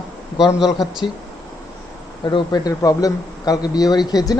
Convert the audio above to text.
গরম জল খাচ্ছি, একটু পেটের প্রবলেম, কালকে বিয়ে বাড়ি খেয়েছি।